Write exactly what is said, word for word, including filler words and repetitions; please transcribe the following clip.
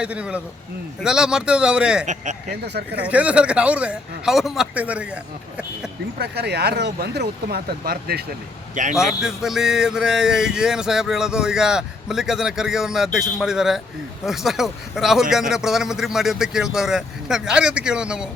ಆಯ್ತು ನೀವು ಹೇಳೋದು. ಇದೆಲ್ಲ ಮಾಡ್ತಿರೋದು ಅವರೇ. ಕೇಂದ್ರ ಸರ್ಕಾರ. ಕೇಂದ್ರ ಸರ್ಕಾರ ಅವ್ರದೇ, ಅವ್ರು ಮಾಡ್ತಾ ಇದ್ದಾರೆ ಈಗ. ನಿಮ್ಮ ಪ್ರಕಾರ ಯಾರು ಬಂದ್ರೆ ಉತ್ತಮ ಅಂತ ಭಾರತ ದೇಶದಲ್ಲಿ? ಭಾರತ ದೇಶದಲ್ಲಿ ಅಂದ್ರೆ ಏನು ಸಾಹೇಬ್ರು ಹೇಳೋದು, ಈಗ ಮಲ್ಲಿಕಾರ್ಜುನ ಖರ್ಗೆ ಅವ್ರನ್ನ ಅಧ್ಯಕ್ಷರು ಮಾಡಿದ್ದಾರೆ, ರಾಹುಲ್ ಗಾಂಧಿನ ಪ್ರಧಾನಮಂತ್ರಿ ಮಾಡಿ ಅಂತ ಕೇಳ್ತಾವ್ರೆ. ನಾವ್ ಯಾರು ಅಂತ ಕೇಳೋದು ನಾವು?